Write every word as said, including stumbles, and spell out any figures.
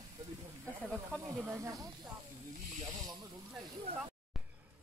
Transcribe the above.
Ça, ça va cramer les bazars.